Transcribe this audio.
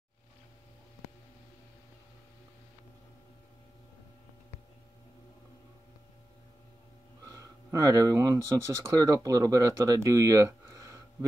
Alright everyone, since it's cleared up a little bit, I thought I'd do you a